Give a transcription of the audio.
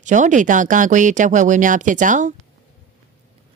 ယောဒေသကာကွယ်ရေးတပ်ဖွဲ့ဝင်များဖြစ်ကြောင်း။